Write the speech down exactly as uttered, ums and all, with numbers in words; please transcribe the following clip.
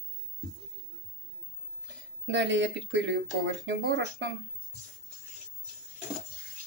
Далі я підпилюю поверхню борошном.